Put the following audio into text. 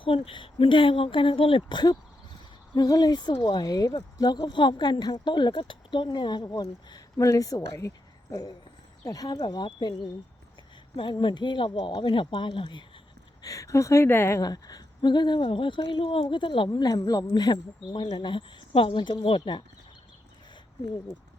คนมันแดงพร้อมกันทั้งต้นเลยพึบ มันก็เลยสวยแบบแล้วก็พร้อมกันทั้งต้นแล้วก็ทุกต้นเนี่ยนะทุกคนมันเลยสวย เออ แต่ถ้าแบบว่าเป็น มันเหมือนที่เราบอกว่าเป็นแถวบ้านเราเนี่ย ค่อยๆแดงอ่ะ มันก็จะแบบค่อยๆร่วงมันก็จะหลอมแหลมหลอมแหลมของมันอะนะกว่ามันจะหมดอ่ะ